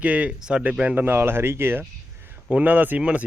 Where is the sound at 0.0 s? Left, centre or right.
Right.